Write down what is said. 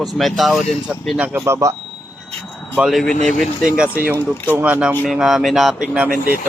Tapos may tao din sa pinakababa. Bali wini-welding kasi yung dugtungan ng mga minating namin dito.